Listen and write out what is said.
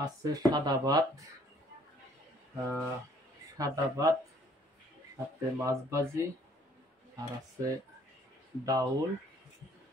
আছে সাদা ভাত, সাদা ভাত সাথে মাছ ভাজি, আর আছে ডাউল।